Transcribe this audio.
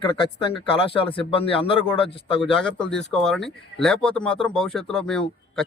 ఇక్కడ ఖచ్చితంగా కళాశాల సిబ్బంది అందరూ కూడా తగు జాగ్రత్తలు తీసుకోవాలని, లేకపోతే మాత్రం భవిష్యత్తులో మేము.